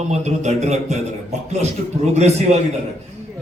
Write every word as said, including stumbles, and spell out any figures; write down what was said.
ಅಮ್ಮಂದ್ರು ದಡ್ಡರಾಗ್ತಾ ಇದ್ದಾರೆ. ಮಕ್ಕಳು ಅಷ್ಟು ಪ್ರೋಗ್ರೆಸಿವ್ ಆಗಿದ್ದಾರೆ.